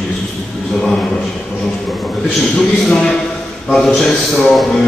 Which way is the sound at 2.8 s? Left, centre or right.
Centre.